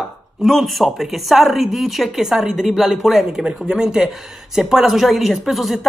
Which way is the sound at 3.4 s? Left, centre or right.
Centre.